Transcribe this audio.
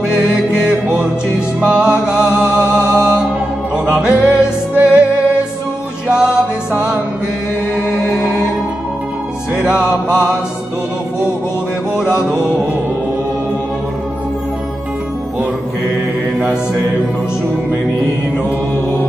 Pé que forte esmaga toda veste suja de sangue, será pasto do fogo devorador, porque nasceu-nos un menino.